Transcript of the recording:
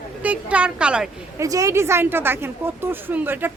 প্রত্যেকটার কালার। এই যে এই ডিজাইনটা দেখেন কত সুন্দর, এটা।